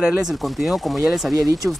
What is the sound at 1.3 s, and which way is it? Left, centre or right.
Speech, right.